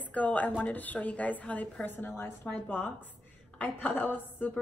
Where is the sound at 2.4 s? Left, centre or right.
Left.